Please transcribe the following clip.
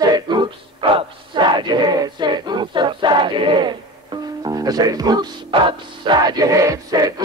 Say oops upside your head. Say oops upside your head. I say oops upside your head. Say.